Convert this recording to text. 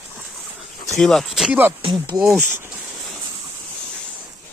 ფრთხილად, ფრთხილად, ბუბოს.